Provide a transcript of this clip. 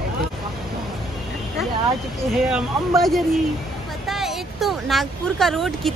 आ चुके हैं हम अंबाझरी। पता है, एक तो नागपुर का रोड।